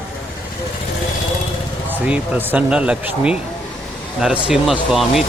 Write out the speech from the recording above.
Sri Prasanna Lakshmi Narasimha Swami.